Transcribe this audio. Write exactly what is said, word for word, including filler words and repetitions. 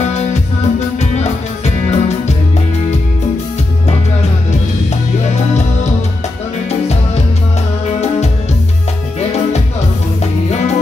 Esa ternura me hace tan feliz. Agua clara del río, también brisa del mar. Te quiero lindo amor mío.